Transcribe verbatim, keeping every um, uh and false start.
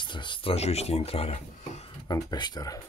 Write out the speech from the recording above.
Strajuiește intrarea în peșteră.